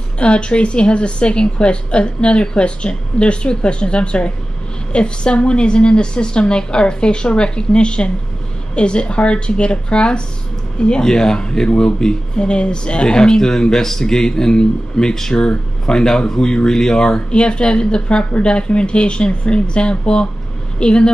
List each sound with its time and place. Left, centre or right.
0.2 s speech: left